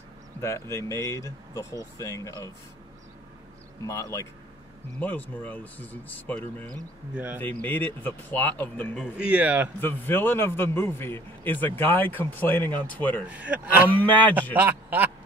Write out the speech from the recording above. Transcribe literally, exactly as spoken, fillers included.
That they made the whole thing of, my, like, Miles Morales isn't Spider-Man. Yeah. They made it the plot of the movie. Yeah. The villain of the movie is a guy complaining on Twitter. Imagine.